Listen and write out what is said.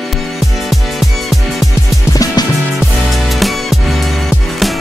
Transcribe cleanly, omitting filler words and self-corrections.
(no speech)